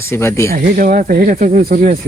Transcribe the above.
বা দিয়া। সেটাও আছে, সেটা তো কোনো ছবি আছে।